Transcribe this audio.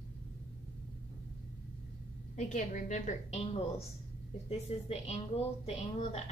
Again, remember angles. If this is the angle that